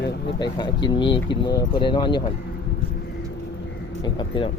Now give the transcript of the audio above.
ไปหากินมีกินเมอเพื่อได้นอนอยู่หัน นี่ครับพี่น้อง